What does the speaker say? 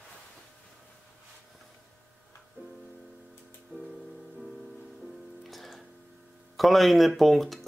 Kolejny punkt.